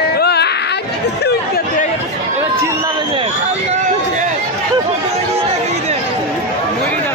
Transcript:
এবার চিল্লাবে।